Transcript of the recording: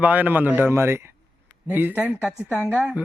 బాగానే మంది ఉంటారు మరి. నెక్స్ట్ టైం ఖచ్చితంగా.